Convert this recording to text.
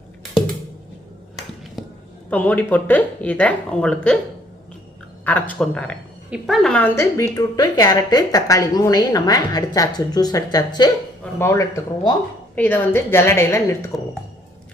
இப்போ மூடி போட்டு இதை உங்களுக்கு அரைச்சி கொண்டு வரேன். இப்போ நம்ம வந்து பீட்ரூட்டு, கேரட்டு, தக்காளி மூணையும் நம்ம அடித்தாச்சு, ஜூஸ் அடித்தாச்சு. ஒரு பவுல் எடுத்துக்கிடுவோம். இப்போ இதை வந்து ஜல்லடையில் நிறுத்துக்கிடுவோம்.